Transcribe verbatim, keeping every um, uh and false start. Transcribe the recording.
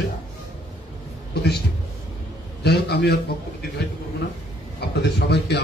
প্রতিষ্ঠিত। যাই হোক, আমি আর বক্তব্য দীর্ঘায়িত করবো না। আপনাদের সবাইকে।